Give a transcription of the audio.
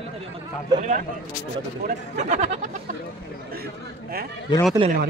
Iyar mottú nele mari.